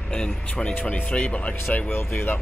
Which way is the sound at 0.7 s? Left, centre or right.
Left.